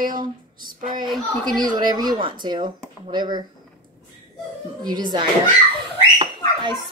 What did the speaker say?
Oil spray. You can use whatever you want to, whatever you desire. I